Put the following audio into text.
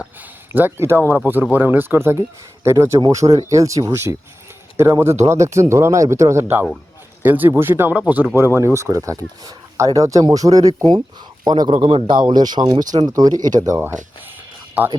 যাক, এটাও আমরা প্রচুর পরিমাণে ইউজ করে থাকি। এটা হচ্ছে মসুরের এলচি ভুসি। এটার মধ্যে ধোলা দেখছেন, ধোলা না, এর ভিতরে হচ্ছে ডাউল। এলচি ভুসিটা আমরা প্রচুর পরিমাণে ইউজ করে থাকি। আর এটা হচ্ছে মসুরেরই কোন অনেক রকমের ডাউলের সংমিশ্রণ তৈরি, এটা দেওয়া হয়। আর।